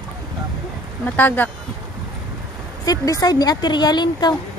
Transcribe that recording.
Matagak. Sit beside ni Ate Rialin ka.